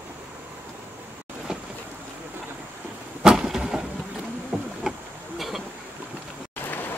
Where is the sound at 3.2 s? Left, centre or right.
Centre.